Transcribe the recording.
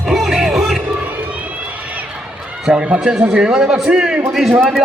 자, 우리 박재현 선수의 응원의 박수 보내주시기 바랍니다.